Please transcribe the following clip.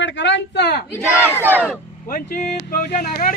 आंबेडकरांचा, वंचित बहुजन आघाडी.